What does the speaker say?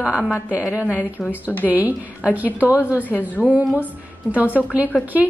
A matéria, né, que eu estudei, aqui todos os resumos. Então, se eu clico aqui,